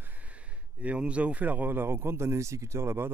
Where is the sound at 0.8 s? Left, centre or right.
Centre.